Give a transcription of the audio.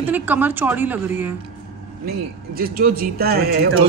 इतनी कमर चौड़ी लग रही है। नहीं, जिस जो जीता है।